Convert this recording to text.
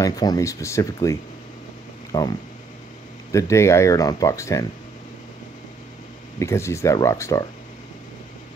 For me specifically, the day I aired on Fox 10, because he's that rock star.